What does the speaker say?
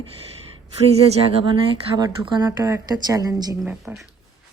ফ্রিজে জায়গা বানায় খাবার ঢুকানোটাও একটা চ্যালেঞ্জিং ব্যাপার।